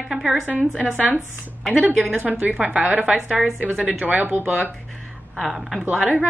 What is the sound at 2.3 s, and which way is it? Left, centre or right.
A woman's voice, right.